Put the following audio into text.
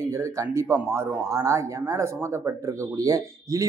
கண்டிப்பாக மாறும். ஆனால் என் மேலே சுமத்தப்பட்டிருக்கக்கூடிய இழி